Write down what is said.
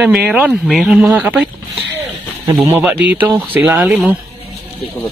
Meron mga kapet. Bumaba dito sa ilalim oh.